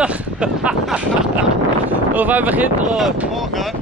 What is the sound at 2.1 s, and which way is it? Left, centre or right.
Speech, right.